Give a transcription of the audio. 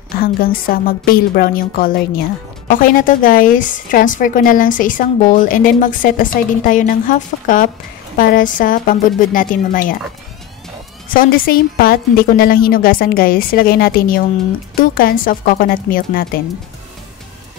Hanggang sa mag-pale brown yung color niya. Okay na to guys. Transfer ko na lang sa isang bowl and then mag-set aside din tayo ng half a cup para sa pambudbud natin mamaya. So on the same pot, hindi ko na lang hinugasan guys, ilagay natin yung 2 cans of coconut milk natin.